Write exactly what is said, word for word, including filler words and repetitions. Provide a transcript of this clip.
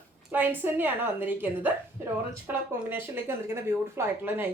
Lines തന്നെയാണ് വന്നിരിക്കുന്നത്. ഒരു ഓറഞ്ച് കളർ കോമ്പിനേഷനിലേക്ക് വന്നിരിക്കുന്ന ബ്യൂട്ടിഫുൾ ആയിട്ടുള്ള.